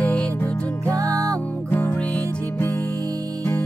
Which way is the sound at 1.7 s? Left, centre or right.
Left.